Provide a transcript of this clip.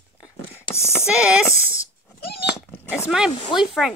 Sis! It's my boyfriend.